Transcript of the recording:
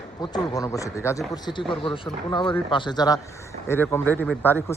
প্রচুর ঘনবসতি। Gazipur city corporation কোনাবাড়ির পাশে যারা এরকম রেডিমেড বাড়ি।